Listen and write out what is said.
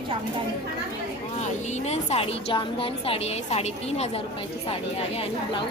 हां, लिनन साडी, जामदानी साडी आहे. 3500 रुपयाची साडी आहे आणि ब्लाऊज.